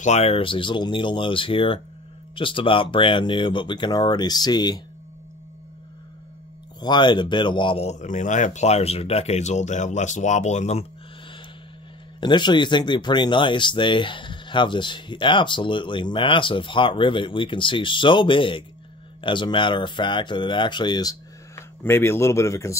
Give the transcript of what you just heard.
Pliers, these little Needlenose here, just about brand new, but we can already see quite a bit of wobble. I mean, I have pliers that are decades old that have less wobble in them. Initially, you think they're pretty nice. They have this absolutely massive hot rivet we can see so big, as a matter of fact, that it actually is maybe a little bit of a